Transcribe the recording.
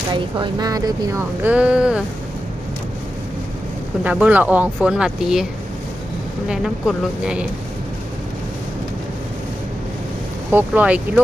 ไปค่อยมาเด้อพี่น้องเด้อ คุณดาเบิ่งละอองฝนว่าตี แลน้ำกลนรถใหญ่600 กิโล